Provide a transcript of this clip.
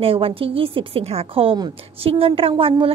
ในวันที่ 20 สิงหาคม ชิงเงินรางวัลมูล